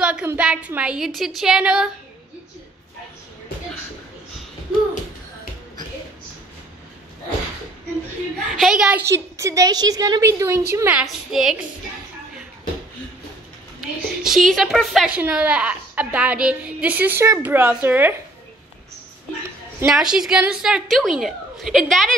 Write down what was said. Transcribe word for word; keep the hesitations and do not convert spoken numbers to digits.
Welcome back to my YouTube channel. Hey guys, she, today she's gonna be doing gymnastics. She's a professional about it. This is her brother. Now she's gonna start doing it. And that is.